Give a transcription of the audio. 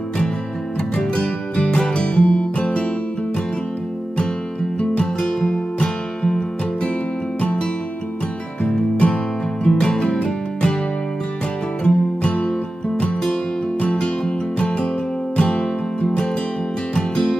(no speech)